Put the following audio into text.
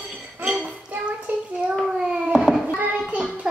I know what to do.